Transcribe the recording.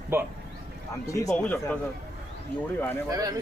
बर, तुम्ही बघू शकता सर, एवढी घाण आहे बघा.